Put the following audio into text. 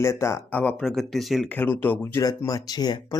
લેતા આવા પ્રગતિશીલ ખેડૂતો ગુજરાતમાં છે.